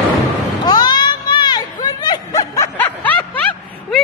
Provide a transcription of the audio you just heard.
Oh my goodness! We